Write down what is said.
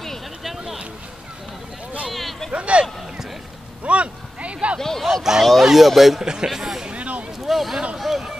Send it. Run. There you go. Oh, yeah, baby.